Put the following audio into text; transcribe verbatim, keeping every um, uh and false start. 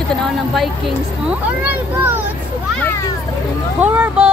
Tanaw ng Vikings, oh? Horror boats! Wow! Horror.